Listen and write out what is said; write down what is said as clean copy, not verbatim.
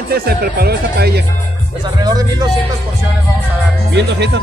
Se preparó esta paella? Pues alrededor de 1200 porciones vamos a dar. 1200.